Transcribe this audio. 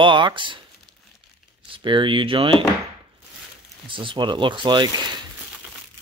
Box, spare U-joint. This is what it looks like.